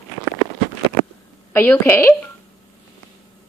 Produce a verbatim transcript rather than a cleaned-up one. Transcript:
Are you okay?